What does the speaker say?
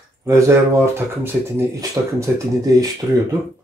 Rezervuar takım setini, iç takım setini değiştiriyordu.